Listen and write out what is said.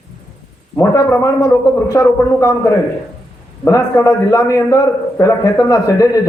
મોટા પ્રમાણમાં લોકો વૃક્ષારોપણનું કામ કરે છે. બનાસકાંઠા જિલ્લાની અંદર પેલા ખેતરના શેઢે જે